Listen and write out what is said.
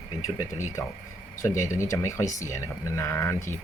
เป็นชุดแบตเตอรี่เก่า ส่วนใหญ่ตัวนี้จะไม่ค่อยเสียนะครับ นานๆที